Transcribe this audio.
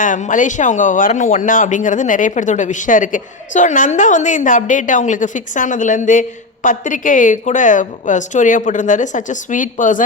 Malaysia அவங்க வரணும் ஒன்றா அப்படிங்கிறது நிறைய பேர்த்தோட விஷயம் இருக்குது. ஸோ நந்தா வந்து இந்த அப்டேட் அவங்களுக்கு ஃபிக்ஸ் ஆனதுலேருந்து பத்திரிக்கை கூட ஸ்டோரியாக போட்டிருந்தாரு. Such a sweet person.